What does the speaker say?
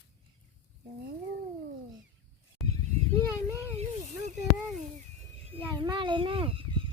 โอ้ นี่ไงแม่นี่ลูกเดือน ใหญ่มากเลยแม่